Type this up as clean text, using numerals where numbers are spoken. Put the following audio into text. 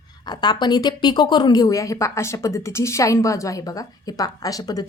आता आपण इथे पिको करून घेऊया. हे पहा, अशा पद्धतीची शाईन बाजू आहे बघा. हे पहा, अशा पद्धती.